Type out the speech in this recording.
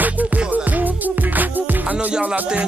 I know y'all out there.